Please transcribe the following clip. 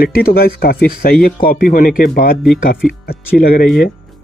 Quality तो guys काफ़ी सही है, कॉपी होने के बाद भी काफ़ी अच्छी लग रही है।